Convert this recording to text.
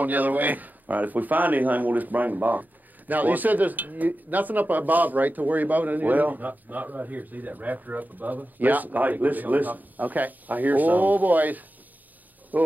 The other way. All right, if we find anything, we'll just bring the box. Now, you said there's nothing up above, right, to worry about? Well, not right here. See that rafter up above us? Yeah. Listen, hey, listen. Okay. I hear something. Oh, boys.